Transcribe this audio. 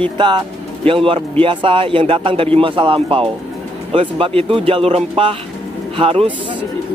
Kita yang luar biasa yang datang dari masa lampau. Oleh sebab itu jalur rempah harus.